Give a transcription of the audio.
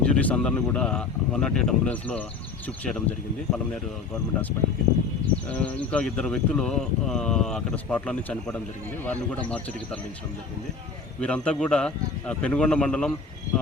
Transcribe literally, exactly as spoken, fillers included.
Injuries అందరినీ కూడా one not eight అంబులెన్స్లో shift చేయడం జరిగింది పలమనేరు గవర్నమెంట్ హాస్పిటల్కి. ఆ, ఇంకా ఇద్దరు వ్యక్తులు ఆ, అక్కడ స్పాట్లోనే చనిపోవడం జరిగింది. వారిని కూడా మార్చరికి తరలించడం జరిగింది. వీరంతా కూడా ఆ, పెనుగొండ మండలం.